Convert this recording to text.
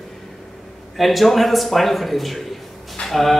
And Joan had a spinal cord injury.